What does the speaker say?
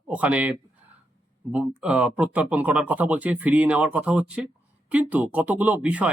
ওখানে প্রত্যর্পণ করার কথা বলছে, ফিরিয়ে নেওয়ার কথা হচ্ছে। কিন্তু কতগুলো বিষয়।